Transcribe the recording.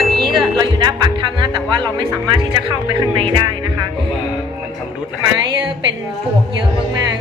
นี้ก็เราอยู่หน้าปากถ้ำนะ แต่ว่าเราไม่สามารถที่จะเข้าไปข้างในได้นะคะ เพราะว่ามันชำรุดนะ ไม้เป็นปลวกเยอะมากๆ